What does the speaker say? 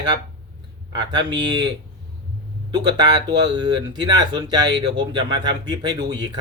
ครับ ถ้ามี ตุ๊กตาตัวอื่นที่น่าสนใจเดี๋ยวผมจะมาทำคลิปให้ดูอีกครับ